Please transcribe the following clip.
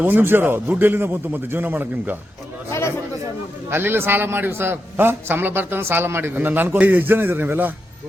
ಒಂದ್ ನಿಮಿಷ ಇರೋ, ದುಡ್ಡು ಎಲ್ಲಿಂದ ಬಂತು ಮತ್ತೆ ಜೀವನ ಮಾಡಕ್ ನಿಮ್ಗ? ಅಲ್ಲಿ ಸಾಲ ಮಾಡಿವಿ ಸರ್. ಹಾ? ಸಂಬಳ ಬರ್ತಾನೆ, ಸಾಲ ಮಾಡಿದ್ವಿ. ನನ್ಕೊ ಎಷ್ಟು ಜನ ಇದ್ದೀರ ನೀವೆಲ್ಲ?